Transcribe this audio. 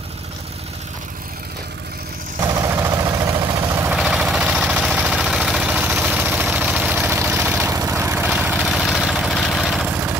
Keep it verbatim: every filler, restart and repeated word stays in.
(no speech)